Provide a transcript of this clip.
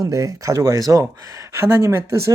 가져가서 하나님의 뜻을.